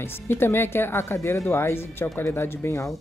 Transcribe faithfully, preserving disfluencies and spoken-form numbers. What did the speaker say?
E também aqui a cadeira do Aizen, que tinha uma qualidade bem alta.